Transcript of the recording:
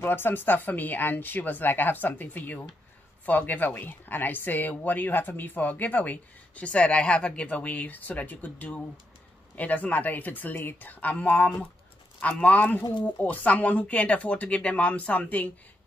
Brought some stuff for me, and she was like, I have something for you for a giveaway. And I say, what do you have for me for a giveaway? She said, I have a giveaway so that you could do, it doesn't matter if it's late. A mom who, or someone who can't afford to give their mom something.